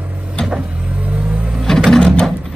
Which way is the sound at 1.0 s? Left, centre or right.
Right.